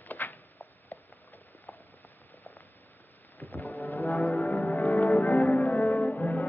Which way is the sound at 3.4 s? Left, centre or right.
Left.